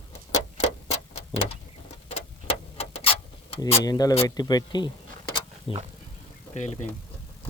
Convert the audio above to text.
ఇది ఎండలో పెట్టి పెట్టి పేలిపోయింది.